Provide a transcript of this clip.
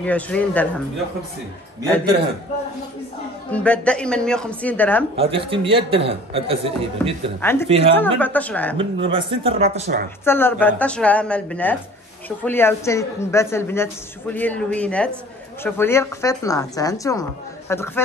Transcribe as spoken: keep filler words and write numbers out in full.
مية وعشرين درهم. مية وخمسين، مية درهم. تنبات دائما مية وخمسين درهم. هذه أختي مية درهم، هاد الازياء مية درهم. عندك حتى ل أربعطاش عام. من أربع سنين حتى أربعطاش عام. حتى ل أربعطاش عام البنات. شوفوا لي عاوتاني التنبات البنات، شوفوا لي اللوينات، شوفوا لي القفيطنات. ها أنتم هاد القفيطنات.